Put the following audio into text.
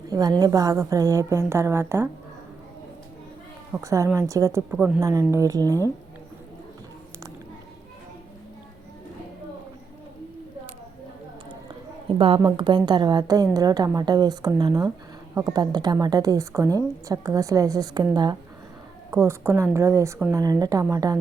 ఇవన్నీ బాగా ఫ్రై అయిపోయిన తర్వాత ఒకసారి మంచిగా తిప్పుకుంటున్నానండి వీటిని. బాగా మగ్గిపోయిన తర్వాత ఇందులో టమాటా వేసుకున్నాను. ఒక పెద్ద టమాటా తీసుకొని చక్కగా స్లైసెస్ కింద కోసుకొని అందులో వేసుకున్నానండి. టమాటా.